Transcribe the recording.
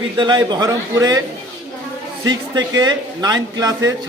বিদ্যালয় বহরমপুরে 6 থেকে 9 ক্লাসে।